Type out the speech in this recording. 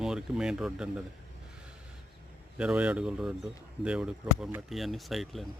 ఊరికి main road అండి అది. 20 అడుగుల రోడ్డు. దేవుడి కృపను బట్టి ఇవన్నీ సైట్లు అండి.